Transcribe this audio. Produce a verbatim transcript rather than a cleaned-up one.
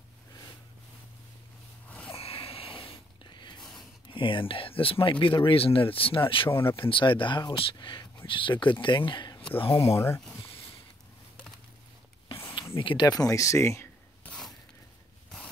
And this might be the reason that it's not showing up inside the house, which is a good thing for the homeowner. You can definitely see.